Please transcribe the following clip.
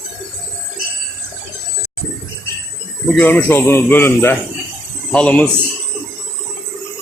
Bu görmüş olduğunuz bölümde halımız.